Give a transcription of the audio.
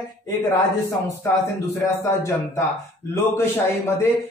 एक राज्य संस्था असते, दुसऱ्या असतात जनता. लोकशाहीमध्ये.